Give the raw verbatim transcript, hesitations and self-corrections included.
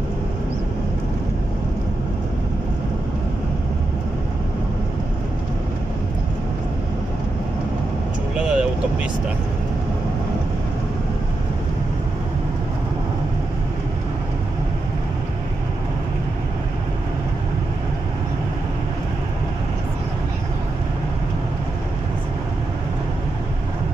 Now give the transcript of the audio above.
Chulada de autopista.